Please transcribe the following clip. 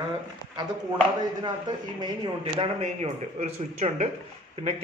അത് കൂടാതെ ഇതിനകത്ത് ഈ മെയിൻ യൂണിറ്റ്, ഇതാണ് മെയിൻ യൂണിറ്റ്, ഒരു സ്വിച്ച് ഉണ്ട്, പിന്നെ.